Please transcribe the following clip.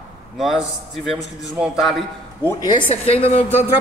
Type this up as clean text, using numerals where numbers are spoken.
Nós tivemos que desmontar ali. Esse aqui ainda não tá.